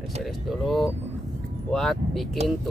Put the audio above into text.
Iris dulu buat bikin.